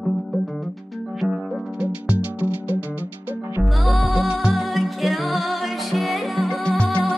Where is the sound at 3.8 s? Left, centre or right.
Centre.